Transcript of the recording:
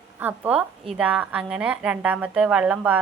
അപ്പോൾ ഇതാ അങ്ങനെ രണ്ടാമത്തെ വെള്ളം.